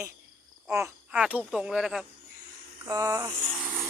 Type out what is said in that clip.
อ๋อ5 ทุ่มตรงเลยนะครับ ก็